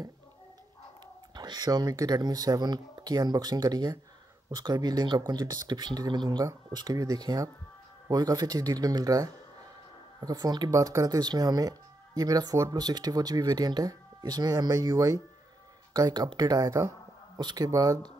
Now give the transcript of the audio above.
Xiaomi के Redmi 7 की unboxing करी है, उसका भी लिंक आपको नीचे डिस्क्रिप्शन में दूंगा, उसके भी देखें आप, वो भी काफ़ी अच्छी डील में मिल रहा है। अगर फ़ोन की बात करें तो इसमें हमें, ये मेरा 4 + 64 GB variant है, इसमें MIUI का एक अपडेट आया था, उसके बाद।